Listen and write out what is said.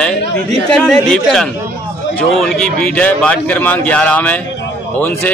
दीपचंद जो उनकी बीट है वार्ड क्रमांक 11 में, उनसे।